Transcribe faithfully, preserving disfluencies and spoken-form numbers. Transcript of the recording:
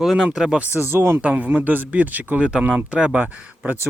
Коли нам треба в сезон, там в медозбір, чи коли там нам треба працювати.